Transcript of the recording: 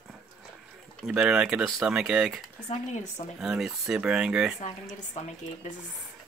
You better not get a stomach ache. He's not gonna get a stomach ache. I'm gonna be super angry. He's not gonna get a stomach ache. This is.